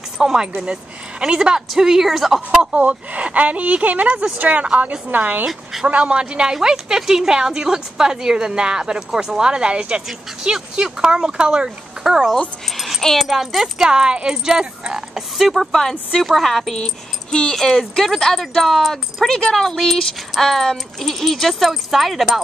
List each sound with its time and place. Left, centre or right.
0.2 s a woman's voice: centre
2.7 s speech: right
5.5 s a sound: centre
5.9 s a man's voice: right
6.5 s a woman's voice: centre
12.6 s music: centre
13.2 s speech: centre
13.7 s a woman's voice: centre
15.3 s speech: centre
15.7 s speech: centre